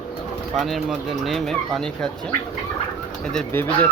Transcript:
পানির মধ্যে নেমে পানি খাচ্ছে। এদের বেবিদের।